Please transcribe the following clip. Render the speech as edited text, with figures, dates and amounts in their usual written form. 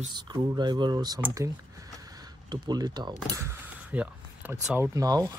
Screwdriver or something to pull it out. Yeah, it's out now.